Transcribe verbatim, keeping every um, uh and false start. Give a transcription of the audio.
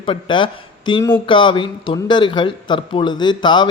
மேற்பட்ட திமுகவின் தொண்டர்கள் தற்பொழுது.